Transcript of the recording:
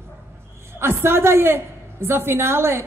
A sada je za finale.